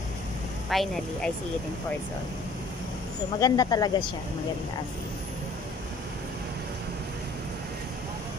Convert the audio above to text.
Finally, I see it in person. So, maganda talaga siya. Maganda as in.